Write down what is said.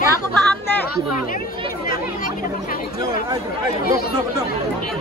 Yaa ko fa am de.